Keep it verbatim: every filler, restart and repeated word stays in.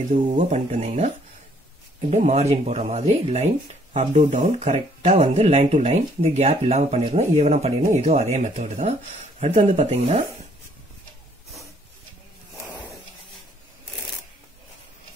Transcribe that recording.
மெதுவாக பண்ணிட்டு வந்தீங்கன்னா இப்படி மார்ஜின் போடுற மாதிரி line up to down கரெக்டாக வந்து line to line இந்த கேப் இல்லாமல் பண்ணிடணும், ஈவனாக பண்ணிடணும். இதுவும் அதே மெத்தடு தான். அடுத்து வந்து பார்த்தீங்கன்னா.